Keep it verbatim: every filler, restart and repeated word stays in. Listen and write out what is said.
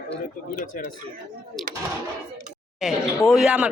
ওই আমার।